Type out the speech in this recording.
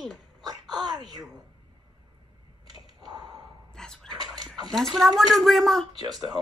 What are you? That's what I wondered. That's what I wondered, Grandma. Just a